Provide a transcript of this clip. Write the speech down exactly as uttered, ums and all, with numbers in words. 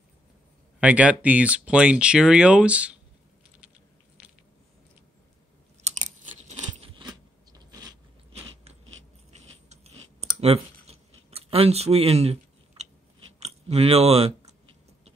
I got these plain Cheerios with unsweetened vanilla.